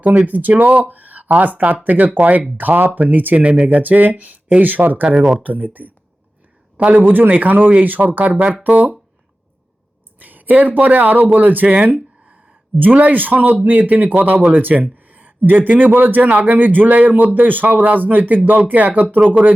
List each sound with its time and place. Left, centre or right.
0.3 s a man's voice: right
10.2 s a man's voice: right